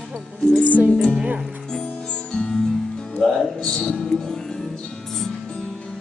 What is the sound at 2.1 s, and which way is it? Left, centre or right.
Music, left.